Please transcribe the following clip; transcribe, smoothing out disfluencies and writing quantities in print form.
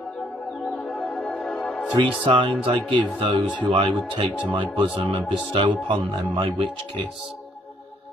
Three signs I give those who I would take to my bosom and bestow upon them my witch kiss.